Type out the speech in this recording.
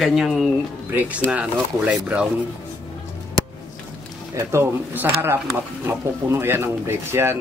Kanyang bricks na ano, kulay brown. Ito, sa harap, mapupuno yan ng bricks yan.